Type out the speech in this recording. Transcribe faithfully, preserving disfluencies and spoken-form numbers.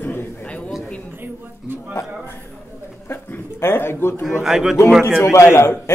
I work in. I go to work. I go to work every day.